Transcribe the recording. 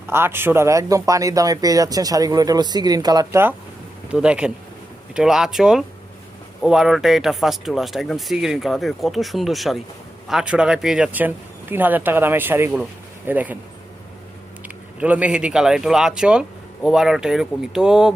800 টাকা, একদম পানির দামে পেয়ে যাচ্ছেন শাড়িগুলো। এটা হলো সি গ্রিন কালারটা। তো দেখেন, এটা হলো আঁচল, ওভারঅলটা এটা first to last একদম sea green colour. কত সুন্দর শাড়ি, 800 টাকায় পেয়ে যাচ্ছেন 3000 টাকা দামের শাড়িগুলো। এ দেখেন, এটা হলো মেহেদি কালার, এটা হলো আঁচল, ওভারঅলটা এরকমই। তো।